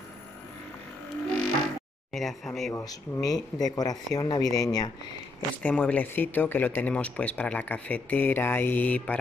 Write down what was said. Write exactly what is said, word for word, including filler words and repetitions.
Mirad, amigos, mi decoración navideña. Este mueblecito que lo tenemos pues para la cafetera y para